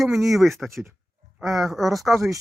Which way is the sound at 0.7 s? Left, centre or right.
Right.